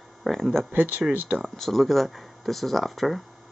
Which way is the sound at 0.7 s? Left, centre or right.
Right.